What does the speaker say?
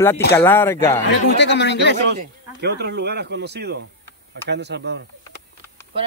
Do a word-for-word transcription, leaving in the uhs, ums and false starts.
Plática larga. Hable con usted, cámara inglés. ¿Qué otros, qué otros lugares has conocido acá en El Salvador?